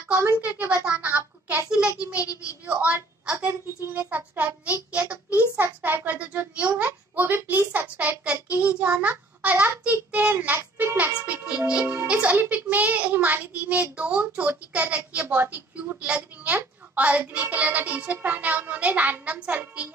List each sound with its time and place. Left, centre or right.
0.4 s a woman's voice: centre
0.8 s a sound: centre
2.6 s a woman's voice: centre
4.9 s a sound: centre
6.9 s a child's voice: right
9.4 s a sound: centre
10.8 s music: right
11.8 s music: right
12.1 s music: centre
12.4 s child singing: centre
13.9 s a woman's voice: centre